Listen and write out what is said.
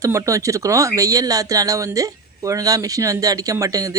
மட்டும் வச்சுருக்குறோம். வெயில் இல்லாததுனால வந்து ஒழுங்காக மிஷின் வந்து அடிக்க மாட்டேங்குது.